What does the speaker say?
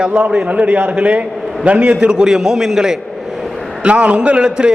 அல்லாஹ்வுடைய நல்லடியார்களே, கண்ணியத்திற்குரிய மோமின்களே, நான் உங்களிடத்திலே